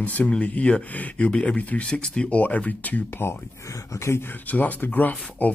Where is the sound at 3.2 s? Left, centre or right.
Left.